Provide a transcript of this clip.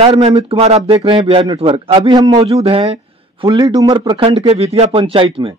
नमस्कार, मैं अमित कुमार, आप देख रहे हैं बिहार नेटवर्क। अभी हम मौजूद हैं फुल्ली डूमर प्रखंड के वितिया पंचायत में।